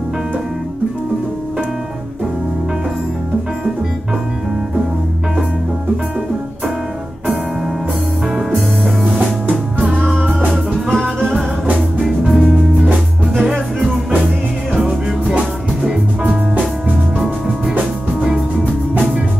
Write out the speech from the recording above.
Mother, mother, there's too many of you crying.